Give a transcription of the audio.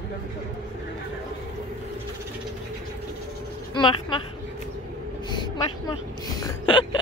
Mach, mach. Mach, mach.